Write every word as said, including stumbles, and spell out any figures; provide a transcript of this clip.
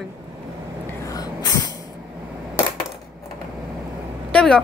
There we go.